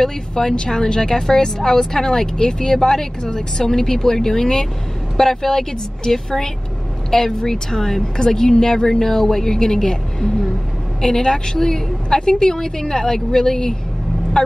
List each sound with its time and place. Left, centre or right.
0.0 s a woman's voice: centre